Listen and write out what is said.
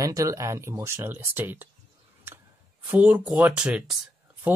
Mental and emotional state. Four quartets.